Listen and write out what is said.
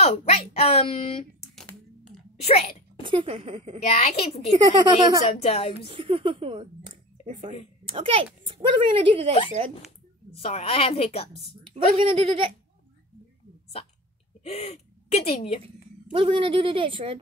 Oh, right, Shred. Yeah, I keep forgetting my name sometimes. You're funny. Okay, what are we gonna do today, Shred? Sorry, I have hiccups. What are we gonna do today? Sorry. Continue. What are we gonna do today, Shred?